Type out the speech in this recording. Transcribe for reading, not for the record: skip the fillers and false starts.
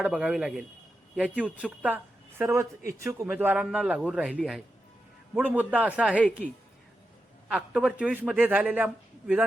बघावी लागेल. याची उत्सुकता सर्वच इच्छुक उमेदवारांना लागून राहिली आहे. मूळ मुद्दा असा आहे की ऑक्टोबर 24मध्ये झालेल्या विधान.